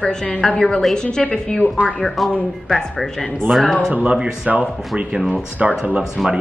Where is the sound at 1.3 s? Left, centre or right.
Centre.